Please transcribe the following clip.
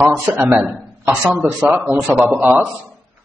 Hansı əməl asandırsa, onun savabı az.